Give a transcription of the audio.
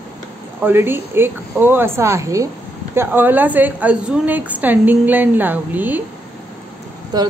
Already एक अ असा आहे, त्या अलाच एक अजून एक स्टँडिंग लाईन लावली तर.